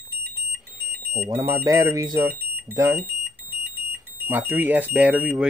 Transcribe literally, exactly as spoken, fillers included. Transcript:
Well, one of my batteries are done. My three S battery. We're